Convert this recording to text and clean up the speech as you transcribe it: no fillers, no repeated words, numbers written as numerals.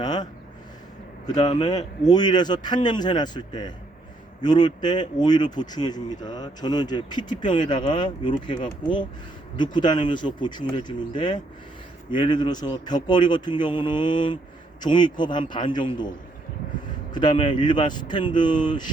그 다음에 오일에서 탄 냄새 났을 때, 요럴 때 오일을 보충해 줍니다. 저는 이제 PT병에다가 요렇게 해갖고 넣고 다니면서 보충을 해 주는데, 예를 들어서 벽걸이 같은 경우는 종이컵 한 반 정도, 그 다음에 일반 스탠드.